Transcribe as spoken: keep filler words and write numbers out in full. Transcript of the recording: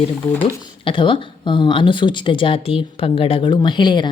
ಇರ್ಬೋದು ಅಥವಾ ಅನುಸೂಚಿತ ಜಾತಿ ಪಂಗಡಗಳು, ಮಹಿಳೆಯರ.